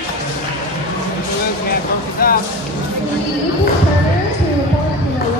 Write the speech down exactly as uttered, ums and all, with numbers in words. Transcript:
Lucas Turner to report to the